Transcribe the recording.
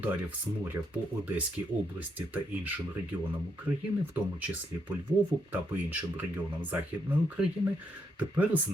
Ударів з моря по Одеській області та іншим регіонам України, в тому числі по Львову та по іншим регіонам Західної України, тепер.